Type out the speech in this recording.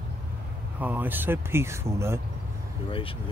Oh, it's so peaceful though.